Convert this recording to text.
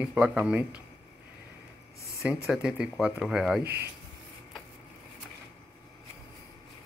Emplacamento, R$ 174.